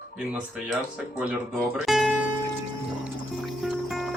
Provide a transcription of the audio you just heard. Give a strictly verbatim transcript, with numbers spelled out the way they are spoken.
Він настоявся, колір добрий.